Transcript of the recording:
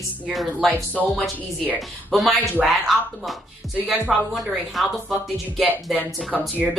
Your life so much easier. But mind you, I had Optimum. So you guys are probably wondering, how the fuck did you get them to come to your